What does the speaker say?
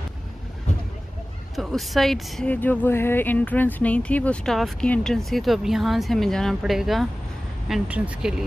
तो उस साइड से जो वो है एंट्रेंस नहीं थी, वो स्टाफ की एंट्रेंस थी, तो अब यहाँ से हमें जाना पड़ेगा एंट्रेंस के लिए।